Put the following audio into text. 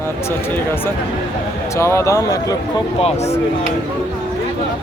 আচ্ছা ঠিক আছে, চাওয়া দাম 1,05,000।